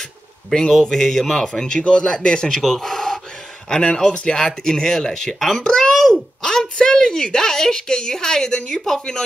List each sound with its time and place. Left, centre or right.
0.5 s a woman's voice: centre
2.5 s a woman's voice: centre